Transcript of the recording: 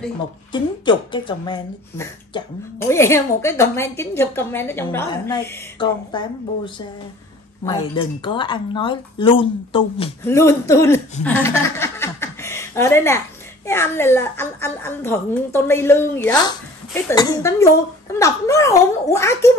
Một 90 cái comment, 100. Ủa vậy một cái comment 90 comment ở trong đó. Hôm nay con Tám Bô Sa mày đừng có ăn nói luôn tung. Luôn tung. Ở đây nè, cái anh này là anh Thuận Tony Lương gì đó, cái tự nhiên Tám vô Tám đọc nó không, ủa ai kiếm.